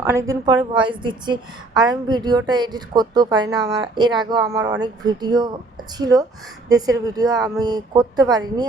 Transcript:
অনেকদিন পরে ভয়েস দিচ্ছি, আর আমি ভিডিওটা এডিট করতেও পারি না। আমার এর আগেও আমার অনেক ভিডিও ছিল, দেশের ভিডিও আমি করতে পারিনি।